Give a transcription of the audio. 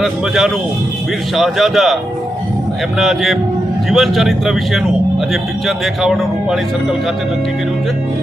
સરસ મજાનું વીર શાહજાદા એમના જે જીવન ચરિત્ર વિશેનું આજે પિક્ચર દેખાવાનું રૂપાણી સર્કલ ખાતે નક્કી કર્યું છે.